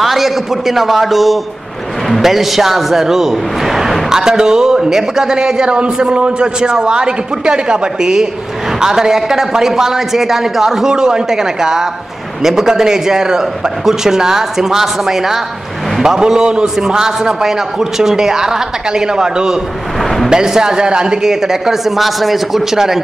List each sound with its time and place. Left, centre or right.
0.0 s a man's voice: centre